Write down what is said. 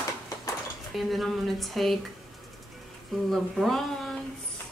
And then I'm gonna take LaBronze.